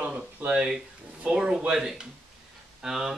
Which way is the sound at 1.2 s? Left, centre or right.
Centre.